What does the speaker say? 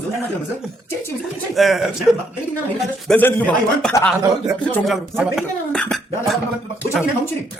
Elmacığımızı, çiçeğimizi, Ben seni dinliyorum. Çok güzel.